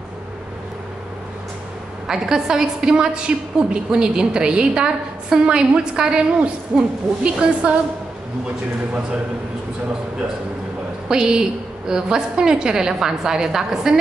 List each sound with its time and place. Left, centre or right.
2.0 s a woman's voice: centre
11.1 s a woman's voice: centre